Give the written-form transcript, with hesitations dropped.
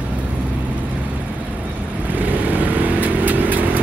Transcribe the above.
(no speech)